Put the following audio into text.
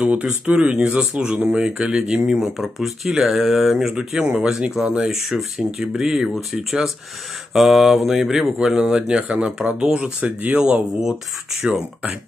Вот историю незаслуженно мои коллеги мимо пропустили, а между тем возникла она еще в сентябре, и вот сейчас в ноябре, буквально на днях она продолжится. Дело вот в чем.